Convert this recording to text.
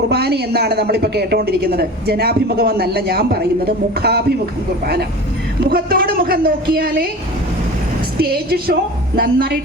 കുർബാന എന്നാണ് നമ്മളിപ്പോൾ കേട്ടോണ്ടിരിക്കുന്നത്. ജനാഭിമുഖമെന്നല്ല ഞാൻ പറയുന്നത്, മുഖാഭിമുഖം കുർബാന. മുഖത്തോട് മുഖം നോക്കിയാലേ സ്റ്റേജ് ഷോ നന്നായിട്ട്.